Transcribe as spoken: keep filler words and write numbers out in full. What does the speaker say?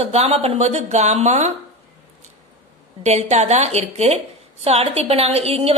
Gamma பண்ணும்போது gamma delta தான் இருக்கு. ஸோ அடுத்து இப்போ நாங்கள் இங்கே.